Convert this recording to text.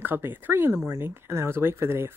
Called me at 3 in the morning, and then I was awake for the day at